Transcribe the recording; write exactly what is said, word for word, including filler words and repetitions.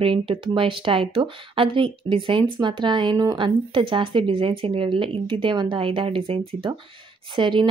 Print ತುಂಬ ಇಷ್ಟ ಆಯಿತು. ಆದರೆ ಡಿಸೈನ್ಸ್ ಮಾತ್ರ ಏನು ಅಂತ ಜಾಸ್ತಿ ಡಿಸೈನ್ಸ್ ಏನಿರಲಿಲ್ಲ, ಇದ್ದಿದ್ದೇ ಒಂದು ಐದಾರು ಡಿಸೈನ್ಸ್ ಇದ್ದು. ಸರಿ.